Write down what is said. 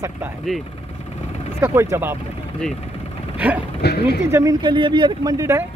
सकता है जी, इसका कोई जवाब नहीं जी। नीची जमीन के लिए भी ये रिकमेंडेड है।